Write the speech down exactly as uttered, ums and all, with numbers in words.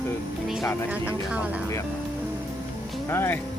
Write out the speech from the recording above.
คือ อันนี้ สามนาที เราต้องเข้าแล้ว เรียก Hi.